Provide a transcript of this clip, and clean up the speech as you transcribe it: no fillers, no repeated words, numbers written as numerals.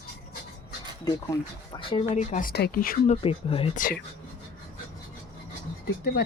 দেখুন পাশের বাড়ির গাছটায় কি সুন্দর পেঁপে হয়েছে, দেখতে।